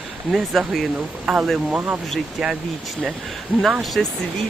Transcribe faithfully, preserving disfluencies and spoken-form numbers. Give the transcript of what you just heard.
Не загинув, але мав життя вічне. Наше світло.